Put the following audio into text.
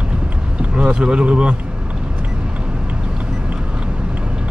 Ja, da ist wieder Leute rüber.